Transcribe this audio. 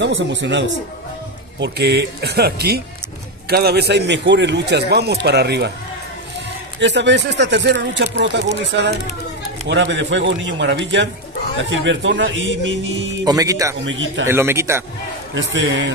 Estamos emocionados porque aquí cada vez hay mejores luchas. Vamos para arriba. Esta vez, esta tercera lucha protagonizada por Ave de Fuego, Niño Maravilla, la Gilbertona y Mini Omeguita. Omeguita. El Omeguita.